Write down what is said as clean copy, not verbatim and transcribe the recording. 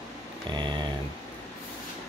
And